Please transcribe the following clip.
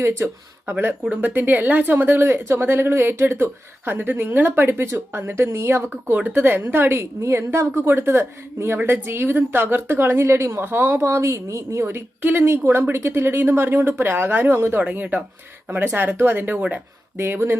വെച്ചു. അവള് കുടുംബത്തിന്റെ എല്ലാ ചുമതലകളും ഏറ്റെടുത്തു. എന്നിട്ട് നിങ്ങളെ പഠിപ്പിച്ചു. എന്നിട്ട് നീ അവക്ക് കൊടുത്തത് എന്താടി? നീ എന്താ അവക്ക് കൊടുത്തത്? നീ അവളുടെ ജീവിതം തകർത്ത് കളഞ്ഞില്ലേടി മഹാഭാവി. നീ ഒരിക്കലും നീ ഗുണം പിടിക്കത്തില്ലടി എന്നും പറഞ്ഞുകൊണ്ട് പ്രാകാനും അങ്ങ് തുടങ്ങി കേട്ടോ. നമ്മുടെ ശരത്തും അതിന്റെ കൂടെ ദേവു.